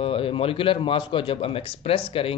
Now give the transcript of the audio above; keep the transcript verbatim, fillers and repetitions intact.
Molecular mass को जब हम एक्सप्रेस करेंगे।